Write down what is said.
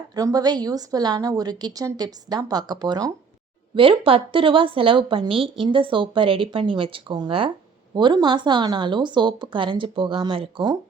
ரொம்பவே யூஸ்ஃபுல்லான ஒரு கிச்சன் டிப்ஸ் தான் பார்க்க போகிறோம். வெறும் 10 ரூபா செலவு பண்ணி இந்த சோப்பை ரெடி பண்ணி வச்சுக்கோங்க. ஒரு மாதம் ஆனாலும் சோப்பு கரைஞ்சி போகாமல் இருக்கும்.